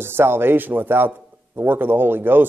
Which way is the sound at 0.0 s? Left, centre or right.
Right.